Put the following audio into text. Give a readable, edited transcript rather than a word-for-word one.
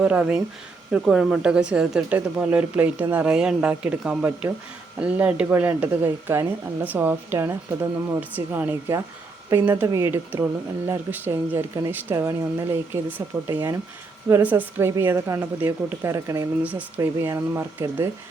റവയും ഒരു കോഴിമുട്ടൊക്കെ ചേർത്തിട്ട് ഇതുപോലെ ഒരു പ്ലേറ്റ് നിറയെ ഉണ്ടാക്കിയെടുക്കാൻ പറ്റും. നല്ല അടിപൊളിയായിട്ടത് കഴിക്കാൻ, നല്ല സോഫ്റ്റാണ്. അപ്പോൾ ഇതൊന്ന് മുറിച്ച് കാണിക്കുക. അപ്പോൾ ഇന്നത്തെ വീഡിയോ ഇത്രേ ഉള്ളൂ. എല്ലാവർക്കും ഇഷ്ടമായി വിചാരിക്കണം. ഇഷ്ടമാണെങ്കിൽ ഒന്ന് ലൈക്ക് ചെയ്ത് സപ്പോർട്ട് ചെയ്യാനും അതുപോലെ സബ്സ്ക്രൈബ് ചെയ്യാതെ കാണുന്ന പുതിയ കൂട്ടുകാരൊക്കെ ആണെങ്കിൽ ഒന്ന് സബ്സ്ക്രൈബ് ചെയ്യാനൊന്നും മറക്കരുത്.